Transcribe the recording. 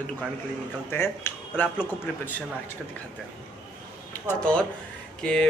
दुकान के लिए निकलते हैं और आप लोग को प्रिपरेशन आज का दिखाते हैं। बात और कि।